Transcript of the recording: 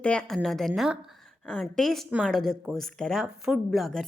ಅನ್ನೋದನ್ನು ಟೇಸ್ಟ್ ಮಾಡೋದಕ್ಕೋಸ್ಕರ food bloggers.